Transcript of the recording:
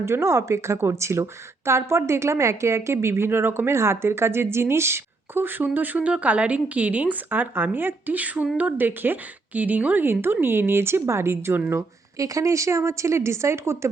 জন্য অপেক্ষা করছিল। তারপর দেখলাম একে একে বিভিন্ন রকমের হাতের কাজের জিনিস, খুব সুন্দর সুন্দর কালারিং কিরিংস, আর আমি একটি সুন্দর দেখে কিরিংও কিন্তু নিয়ে নিয়েছি বাড়ির জন্য। এখানে এসে আমার ছেলে ডিসাইড করতে